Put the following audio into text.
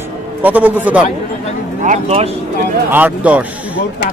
কত বলতেছে দাম? 8-10। 8-10।